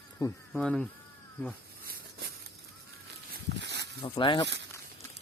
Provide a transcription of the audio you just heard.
พุ่นมาหนึ่งมา ดอกไม้ครับ